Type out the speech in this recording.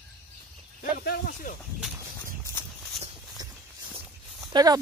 Pega, pega, Marcelo. Pega.